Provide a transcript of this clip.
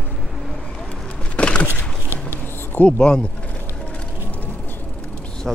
Skubany.